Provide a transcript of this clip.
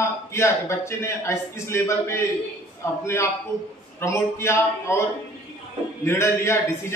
किया कि बच्चे ने इस लेवल पे अपने आप को प्रमोट किया और निर्णय लिया, डिसीजन।